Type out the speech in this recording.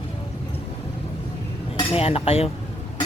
May anak kayo?